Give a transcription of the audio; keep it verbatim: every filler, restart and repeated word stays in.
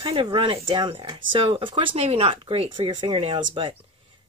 Kind of run it down there. So, of course, maybe not great for your fingernails, but